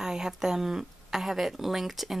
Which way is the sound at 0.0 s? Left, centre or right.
Centre.